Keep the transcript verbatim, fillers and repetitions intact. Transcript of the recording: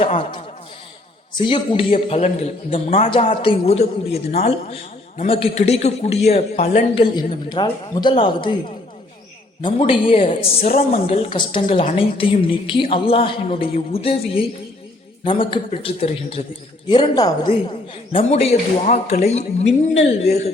செய்யக்கூடிய பலன்கள், இந்த முனாஜாத்தை ஓதக்கூடியதினால் நமக்கு கிடைக்கக்கூடிய பலன்கள் என்னவென்றால், முதலாவது நம்முடைய சிரமங்கள் கஷ்டங்கள் அனைத்தையும் நீக்கி அல்லாஹினுடைய உதவியை நமக்கு பெற்றுத் தருகின்றது. இரண்டாவது, நம்முடைய துஆக்களை மின்னல் வேக.